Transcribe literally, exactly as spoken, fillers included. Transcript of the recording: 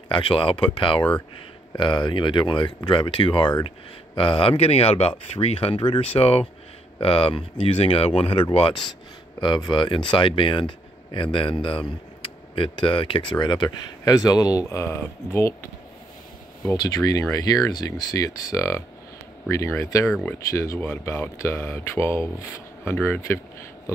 Actual output power. Uh, you know, don't wanna drive it too hard. Uh, I'm getting out about three hundred or so, um, using a one hundred watts of uh, in sideband, and then um, it uh, kicks it right up there. Has a little uh, volt voltage reading right here. As you can see, it's uh, reading right there, which is what, about uh, twelve hundred fifty, a